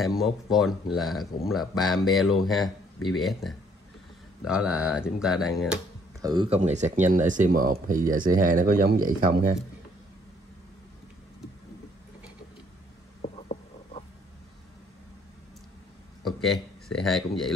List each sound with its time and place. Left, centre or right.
0.0 s speech: centre
6.2 s speech: right
13.2 s a sound: left
16.3 s speech: centre